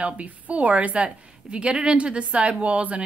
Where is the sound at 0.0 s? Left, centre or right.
Right.